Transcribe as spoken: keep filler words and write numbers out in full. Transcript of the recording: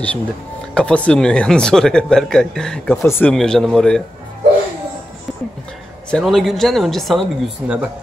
Şimdi. Kafa sığmıyor yalnız oraya Berkay. Kafa sığmıyor canım oraya. Sen ona güleceğine önce sana bir gülsünler bak.